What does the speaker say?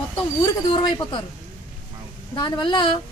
మొత్తం ఊరికి దూరం అయిపోతారు. దానివల్ల.